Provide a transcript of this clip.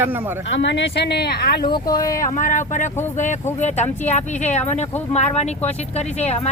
અમને છે ને આ લોકોએ અમારા ઉપર ખૂબ ખૂબ ધમકી આપી છે, અમને ખૂબ મારવાની કોશિશ કરી છે.